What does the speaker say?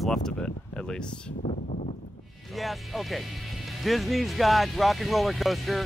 Left of it, at least. Yes, okay. Disney's got Rock and Roller Coaster.